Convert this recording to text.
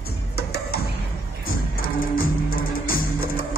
(no speech)